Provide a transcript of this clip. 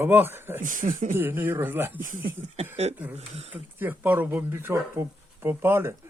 Бабах, і не розлетівся. Тих пару бомбічок попали.